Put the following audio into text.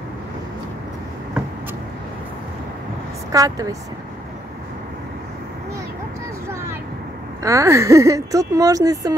Скатывайся. Нет, это жаль. А? Тут можно и